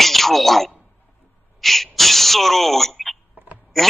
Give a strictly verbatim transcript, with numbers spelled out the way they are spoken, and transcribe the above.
Bw'igihugu. Kisoro.